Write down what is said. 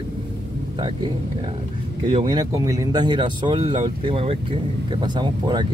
Está aquí. Que yo vine con mi linda girasol la última vez que pasamos por aquí.